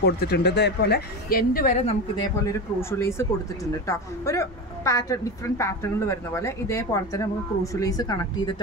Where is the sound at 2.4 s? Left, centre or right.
Centre.